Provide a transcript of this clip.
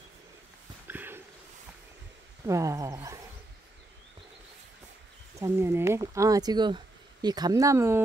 와, 작년에, 아, 지금 이 감나무.